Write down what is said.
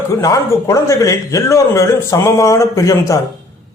4 குழந்தைகளில் எல்லோர் மேலும் சமமான பிரியம்தான்.